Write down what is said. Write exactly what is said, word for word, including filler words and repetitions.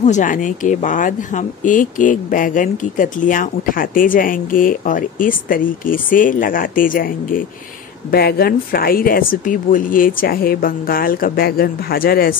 हो जाने के बाद हम एक एक बैगन की कतलियाँ उठाते जाएंगे और इस तरीके से लगाते जाएंगे। बैगन फ्राई रेसिपी बोलिए चाहे बंगाल का बैगन भाजा रेसिपी।